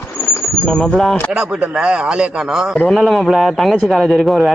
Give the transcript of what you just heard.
நான் மாப்பிள்ள. எங்கடா போயிட்டு வந்த? ஆளே காணோம். அது ஒன்றும் இல்லை மாப்பிள்ள, தங்கச்சி காலேஜ் வரைக்கும் ஒரு.